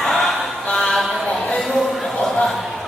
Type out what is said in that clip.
มาจะบอกให้ลูกทั้งหมดว่า